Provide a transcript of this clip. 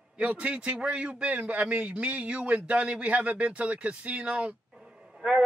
Yo, TT, where you been? I mean, me, you, and Dunny, we haven't been to the casino. All